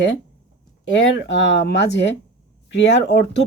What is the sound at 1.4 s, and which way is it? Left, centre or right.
Speech, left.